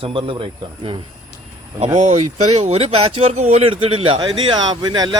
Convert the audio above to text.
ഡിസംബറിൽ ബ്രേക്കാണ്. അപ്പോ ഇത്രയും ഒരു പാച്ച് വർക്ക് പോലും എടുത്തിട്ടില്ല. ഇനി പിന്നെ.